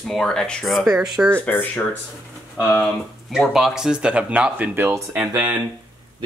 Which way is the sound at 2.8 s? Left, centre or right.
Centre.